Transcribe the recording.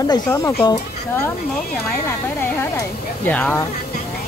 Đến đây sớm không cô? Sớm, 4 giờ mấy là tới đây hết rồi. Dạ.